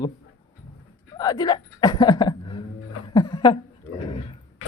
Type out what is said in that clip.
Hadi lan.